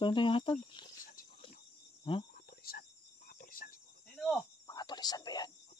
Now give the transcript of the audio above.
Ito yung hatag. Ha? Mga tulisan. Mga tulisan siguro. Sino? Mga tulisan ba yan?